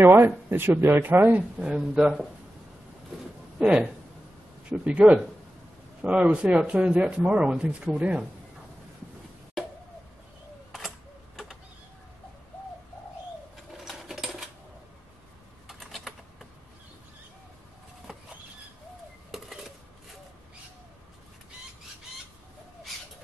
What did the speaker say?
Anyway, it should be okay, and yeah, should be good. So we'll see how it turns out tomorrow when things cool down.